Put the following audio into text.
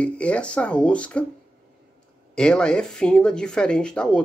Essa rosca, ela é fina, diferente da outra.